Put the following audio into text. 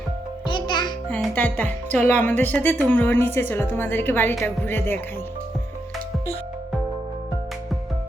হ্যাঁ, টাটা। চলো আমাদের সাথে, তোমরাও নিচে চলো, তোমাদেরকে বাড়িটা ঘুরে দেখাই।